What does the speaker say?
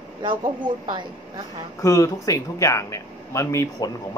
เราก็พูดไปนะคะ คือทุกสิ่งทุกอย่างเนี่ยมันมีผลของ